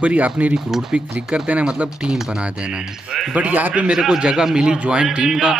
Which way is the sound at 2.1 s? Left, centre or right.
Centre.